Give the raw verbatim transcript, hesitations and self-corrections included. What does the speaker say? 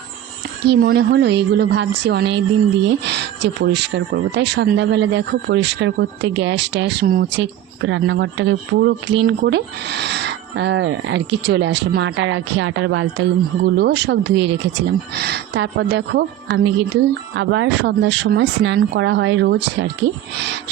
কি মনে হলো, এগুলো ভাবছি অনেক দিন দিয়ে যে পরিষ্কার করব। তাই সন্ধ্যাবেলা দেখো পরিষ্কার করতে গ্যাস ট্যাস মুছে রান্নাঘরটাকে পুরো ক্লিন করে আর আর কি চলে আসলাম। আটা রাখি, আটার বালতিগুলো সব ধুয়ে রেখেছিলাম। তারপর দেখো আমি কিন্তু আবার সন্ধ্যার সময় স্নান করা হয় রোজ আর কি।